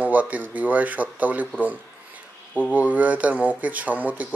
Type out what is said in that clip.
বাতিল, বিবাহের শর্তাবলী পূরণ, পূর্ব বিবাহিতার মৌখিক সম্মতি।